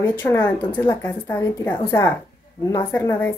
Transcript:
Había hecho nada, entonces la casa estaba bien tirada. O sea, no hacer nada es